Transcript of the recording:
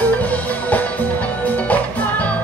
(no speech)